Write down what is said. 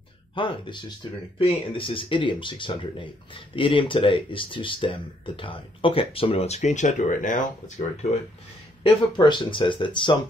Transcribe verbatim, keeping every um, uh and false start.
Hi, this is Tutor Nick P, and this is Idiom six hundred eight. The idiom today is to stem the tide. Okay, somebody wants a screenshot, do it right now. Let's get right to it. If a person says that something